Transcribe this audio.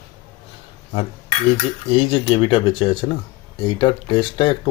আর এই যে গ্রেভিটা বেঁচে আছে না, এইটার টেস্টটাই একটু।